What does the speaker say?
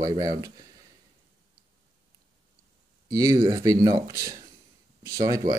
Way round. You have been knocked sideways.